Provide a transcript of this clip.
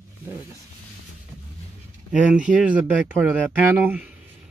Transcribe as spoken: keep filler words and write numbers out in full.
There it is. And here's the back part of that panel.